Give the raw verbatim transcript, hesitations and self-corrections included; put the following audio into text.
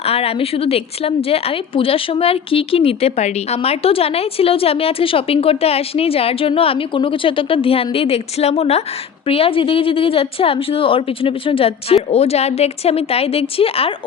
আর আমি শুধু দেখছিলাম যে আমি পূজার সময় আর কি কি নিতে পারি। আমার তো জানাই ছিল যে আমি আজকে শপিং করতে আসিনি, যার জন্য আমি কোনো কিছু এত একটা ধ্যান দিয়ে দেখছিলামও না। প্রিয়া যেদিকে যেদিকে যাচ্ছে আমি শুধু ওর পিছনে পিছনে যাচ্ছি, আর ও যা দেখছে আমি তাই দেখছি। আর।